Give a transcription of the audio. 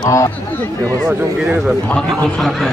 बहुत ही खूबसूरत।